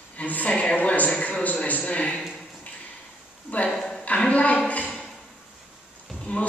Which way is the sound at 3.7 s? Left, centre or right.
Centre.